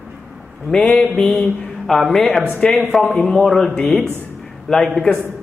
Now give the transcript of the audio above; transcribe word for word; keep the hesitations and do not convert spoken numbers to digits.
May be, uh, may abstain from immoral deeds, like because.